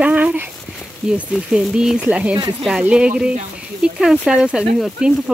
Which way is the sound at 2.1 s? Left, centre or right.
Right.